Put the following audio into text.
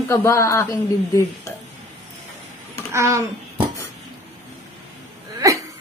Kaba ang aking dibdib.